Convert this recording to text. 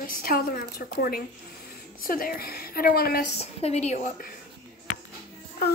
Just tell them I was recording. So there. I don't want to mess the video up.